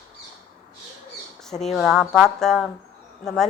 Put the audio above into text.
சரி, ஒரு பார்த்தா இந்த மாதிரி.